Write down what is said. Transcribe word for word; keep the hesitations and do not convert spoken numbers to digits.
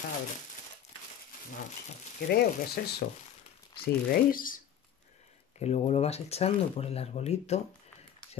Abro. Vamos, creo que es eso. Sí, ¿veis? Que luego lo vas echando por el arbolito. Se